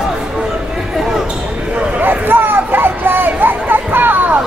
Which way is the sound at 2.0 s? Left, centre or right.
Right.